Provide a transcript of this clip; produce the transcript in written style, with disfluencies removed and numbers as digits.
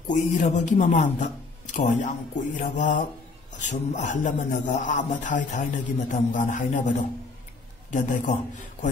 ꯀꯨꯏꯔꯕꯒꯤ ꯃꯃꯥꯡꯗ ꯀꯣ, ꯌꯥꯝ ꯀꯨꯏꯔꯕ ꯁꯨꯝ ꯑꯍꯜ ꯂꯃꯟꯅꯒ ꯃꯊꯥꯏ ꯊꯥꯏꯅꯒꯤ ꯃꯇꯝ ꯀꯥꯏꯅ ꯍꯥꯏꯅꯕꯗꯣ, ꯒ꯭ꯌꯥꯟ ꯇꯥꯏꯀꯣ? ꯑꯩꯈꯣꯏ।